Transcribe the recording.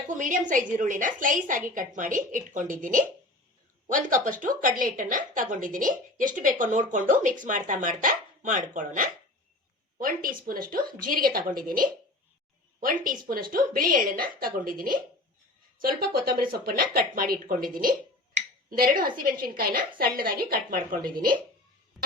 Medium size ಈರುಳ್ಳಿನ slice ಆಗಿ cut ಮಾಡಿ ಇಟ್ಕೊಂಡಿದ್ದೀನಿ. 1 ಕಪ್ ಅಷ್ಟು ಕಡಲೆ ಹಿಟ್ಟನ್ನ ತಗೊಂಡಿದ್ದೀನಿ. ಎಷ್ಟು ಬೇಕೋ ನೋಡ್ಕೊಂಡು ಮಿಕ್ಸ್ ಮಾಡ್ತಾ ಮಾಡ್ತಾ ಮಾಡ್ಕೊಳ್ಳೋಣ. 1 ಟೀ ಸ್ಪೂನ್ ಅಷ್ಟು ಜೀರಿಗೆ ತಗೊಂಡಿದ್ದೀನಿ. 1 ಟೀ ಸ್ಪೂನ್ ಅಷ್ಟು ಬಿಳಿ ಎಳ್ಳನ್ನ ತಗೊಂಡಿದ್ದೀನಿ. ಸ್ವಲ್ಪ ಕೊತ್ತಂಬರಿ ಸೊಪ್ಪನ್ನ ಕಟ್ ಮಾಡಿ ಇಟ್ಕೊಂಡಿದ್ದೀನಿ. ಒಂದೆರಡು ಹಸಿಮೆಣಸಿನ್ಕಾಯಿನ ಸಣ್ಣದಾಗಿ ಕಟ್ ಮಾಡ್ಕೊಂಡಿದ್ದೀನಿ.